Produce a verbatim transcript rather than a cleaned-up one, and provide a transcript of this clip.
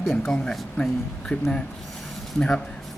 เปลี่ยนกล้องแหละในคลิปหน้า นะครับ